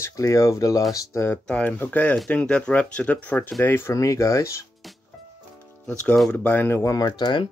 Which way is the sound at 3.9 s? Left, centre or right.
Left.